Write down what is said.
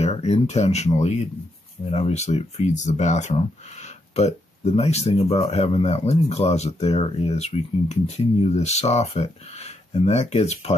There intentionally. I mean, obviously it feeds the bathroom, but the nice thing about having that linen closet there is we can continue this soffit, and that gets